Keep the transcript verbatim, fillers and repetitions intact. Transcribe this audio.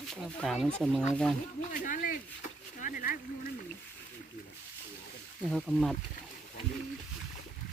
ตามันเสมอกัน แล้วเขาก็มัด